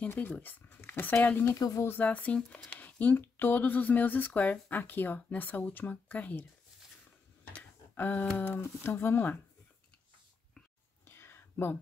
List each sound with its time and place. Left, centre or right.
0.0 s speech: centre
1.5 s speech: left
1.9 s speech: left
7.5 s a sound: left
8.4 s speech: left
11.1 s a sound: left